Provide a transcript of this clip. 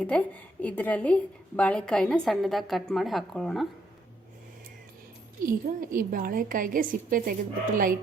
ಇದೆ. ಇದರಲ್ಲಿ ಬಾಳೆಕಾಯಿನ ಸಣ್ಣದಾಗಿ ಕಟ್ ಮಾಡಿ ಹಾಕ್ಕೊಳ್ಳೋಣ. ಈಗ ಈ ಬಾಳೆಕಾಯಿಗೆ ಸಿಪ್ಪೆ ತೆಗೆದುಬಿಟ್ಟು ಲೈಟ್.